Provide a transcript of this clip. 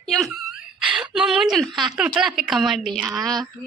அம்மா மூஞ்சி நார்மலாக வைக்க மாட்டியா?